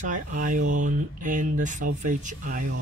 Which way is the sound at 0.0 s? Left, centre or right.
Right.